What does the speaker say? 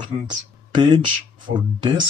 Page for disk.